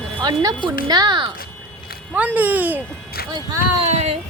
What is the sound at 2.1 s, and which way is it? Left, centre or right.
Speech, right.